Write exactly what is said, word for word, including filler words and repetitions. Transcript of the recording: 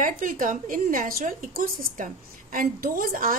That will come in natural ecosystem, and those are.